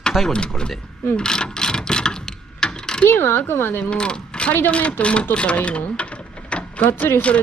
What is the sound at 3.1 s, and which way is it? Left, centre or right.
Speech, left.